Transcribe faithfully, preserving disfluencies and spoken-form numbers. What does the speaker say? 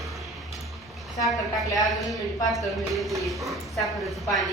साखर टाकल्या अजून म्हणजे पातळ होईल ते साखरेचं पाणी.